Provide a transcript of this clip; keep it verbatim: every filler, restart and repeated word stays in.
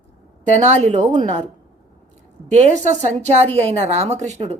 తెనాలిలో ఉన్నారు. దేశ సంచారి అయిన రామకృష్ణుడు.